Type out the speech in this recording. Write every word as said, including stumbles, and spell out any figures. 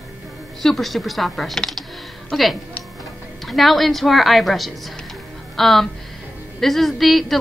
Super, super soft brushes. Okay, now into our eye brushes. Um, this is the